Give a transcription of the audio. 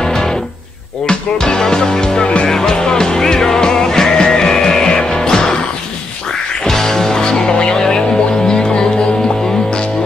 Olko viva capisca.